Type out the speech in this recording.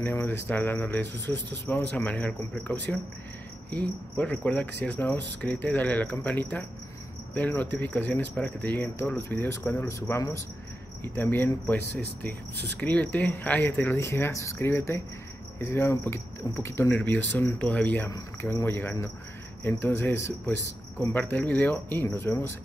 Tenemos de estar dándole sus sustos. Vamos a manejar con precaución. Y pues recuerda que si eres nuevo, suscríbete, dale a la campanita de notificaciones para que te lleguen todos los videos cuando los subamos. Y también pues suscríbete. Ah, ya te lo dije, ¿verdad? Suscríbete. Estoy un poquito nervioso todavía porque vengo llegando. Entonces pues comparte el video y nos vemos.